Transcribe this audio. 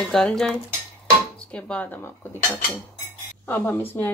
गल जाएं, उसके बाद हम आपको दिखाते हैं। अब हम इसमें।